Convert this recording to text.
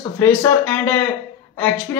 Fresher and experience.